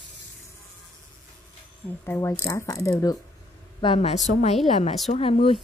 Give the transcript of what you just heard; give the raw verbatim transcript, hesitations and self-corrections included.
Này, tay quay trái phải đều được. Và mã số máy là mã số hai mươi.